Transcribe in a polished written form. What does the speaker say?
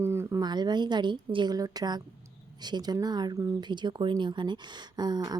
মালবাহী গাড়ি যেগুলো ট্রাক, সেজন্য আর ভিডিও করিনি ওখানে।